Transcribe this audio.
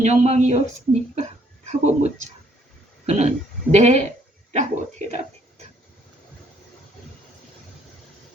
욕망이 없습니까? 라고 묻자 그는 네! 라고 대답했다.